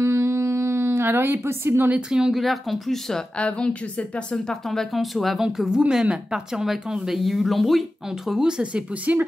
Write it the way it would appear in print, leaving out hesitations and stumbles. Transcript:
Alors, il est possible dans les triangulaires qu'en plus, avant que cette personne parte en vacances ou avant que vous-même partiez en vacances, il y ait eu de l'embrouille entre vous, ça c'est possible.